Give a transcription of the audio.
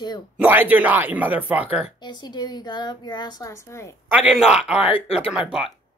Do. No, I do not, you motherfucker. Yes, you do. You got up your ass last night. I did not, alright? Look at my butt.